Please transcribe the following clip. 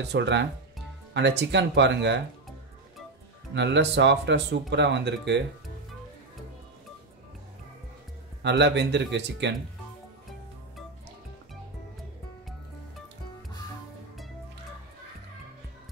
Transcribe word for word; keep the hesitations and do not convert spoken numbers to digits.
சொல்கிறேன். அந்த சிக்கன் பாருங்கள், நல்லா சாஃப்டாக சூப்பராக வந்திருக்கு, நல்லா வெந்திருக்கு சிக்கன்.